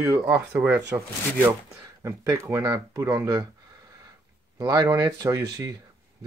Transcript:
You afterwards of the video and pick when I put on the light on it, so you see.